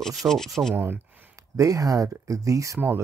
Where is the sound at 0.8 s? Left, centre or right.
Right.